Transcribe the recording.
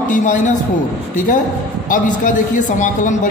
t minus 4, ठीक है। अब इसका देखिए समाकलन।